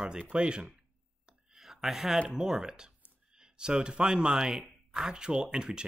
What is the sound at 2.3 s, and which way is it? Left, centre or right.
Speech, centre.